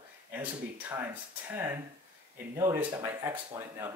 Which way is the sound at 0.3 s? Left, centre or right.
Centre.